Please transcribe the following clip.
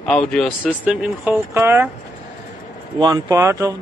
Audio system in whole car. One part of